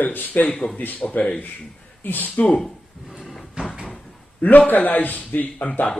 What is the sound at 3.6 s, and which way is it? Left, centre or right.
Cupboard open or close, right.